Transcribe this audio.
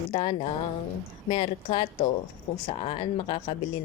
Ng Merkato kung saan makakabili.